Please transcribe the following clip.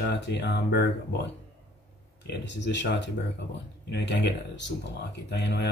Shorty burger bun. Yeah, this is the Shorty burger bun. You know, you can get that at the supermarket. And you know, you